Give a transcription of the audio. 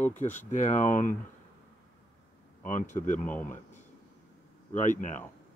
Focus down onto the moment, right now.